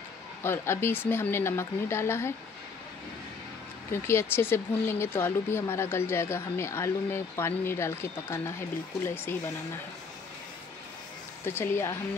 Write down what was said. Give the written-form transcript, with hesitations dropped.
और अभी इसमें हमने नमक नहीं डाला है, क्योंकि अच्छे से भून लेंगे तो आलू भी हमारा गल जाएगा। हमें आलू में पानी नहीं डाल के पकाना है, बिल्कुल ऐसे ही बनाना है। तो चलिए हमने।